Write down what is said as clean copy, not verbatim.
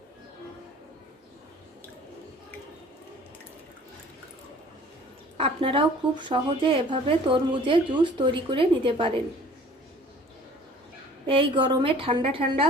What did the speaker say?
আপনারাও খুব সহজে এভাবে তরমুজের জুস তৈরি করে নিতে পারেন। এই গরমে ঠান্ডা ঠান্ডা।